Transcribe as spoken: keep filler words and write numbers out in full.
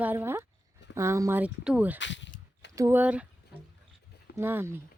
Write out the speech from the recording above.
વારવા. આ અમારી તુવર, તુવર નામી.